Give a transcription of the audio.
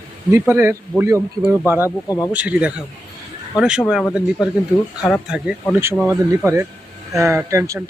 নিপারের volume কীভাবে বাড়াবো কমাবো সেটি দেখাবো। অনেক সময় আমাদের নিপার কিন্তু খারাপ থাকে, অনেক সময় আমাদের নিপারের টেনশন।